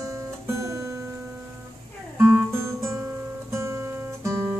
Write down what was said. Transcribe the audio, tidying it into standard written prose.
(no speech)